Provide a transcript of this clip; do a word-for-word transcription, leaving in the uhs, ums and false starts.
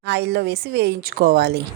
ఆయిల్లో వేసి వేయించుకోవాలి.